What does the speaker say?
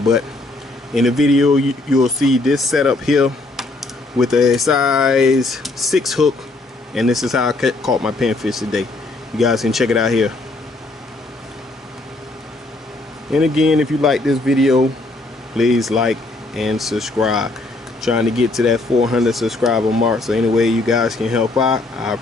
But in the video, you'll see this setup here with a size 6 hook, and this is how I caught my pinfish today. You guys can check it out here. And again, if you like this video, please like and subscribe. Trying to get to that 400 subscriber mark, so any way you guys can help out, I